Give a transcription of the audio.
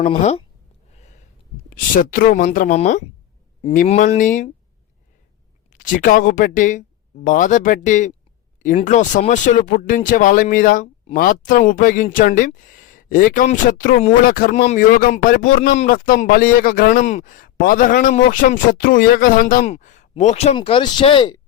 నమః. శత్రు మంత్రమమ్మ. మిమ్మల్ని చికాకు పెట్టి, బాధ పెట్టి, ఇంట్లో సమస్యలు పుట్టించే వాళ్ళ మీద మాత్రం ఉపయోగించండి. ఏకం శత్రు మూల కర్మం యోగం పరిపూర్ణం రక్తం బలి ఏకగ్రహణం పాదగ్రహణం మోక్షం శత్రు ఏకదంతం మోక్షం కరిష్యే.